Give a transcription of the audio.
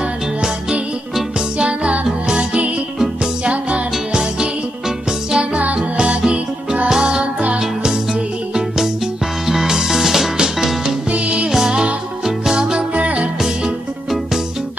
Lagi, jangan lagi, jangan lagi, jangan lagi kau takuti. Bila kau mengerti.